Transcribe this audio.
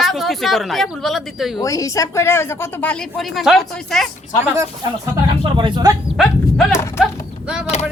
কিছুই করে নাই। ফুলবালা দিতে হইব। ওই হিসাব করে ওই যে কত বালির পরিমাণ কত হইছে। সাতার কাম করবার আইছো। হেই, হেই, হেই, হেই। যা বাবা।